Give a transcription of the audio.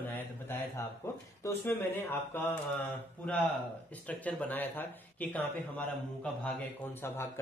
बताया था आपको, तो उसमें मैंने आपका पूरा स्ट्रक्चर बनाया था कि कहाँ पे हमारा मुंह का भाग है, कौन सा भाग।